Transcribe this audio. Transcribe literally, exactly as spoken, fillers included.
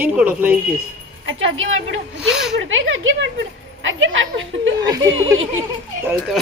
ನೀನು ಕೊಡು flying kiss. ಅಚ್ಚು, ಅಗ್ಗಿ ಮಾಡ್ಬಿಡು, ಅಗ್ಗಿ ಮಾಡ್ಬಿಡು, ಬೇಗ ಅಗ್ಗಿ ಮಾಡ್ಬಿಡು, ಅಗ್ಗಿ ಮಾಡ್ಬಿಡು.